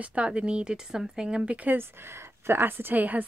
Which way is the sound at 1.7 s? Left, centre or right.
Right.